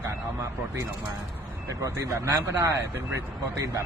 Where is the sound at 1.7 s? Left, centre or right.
Right.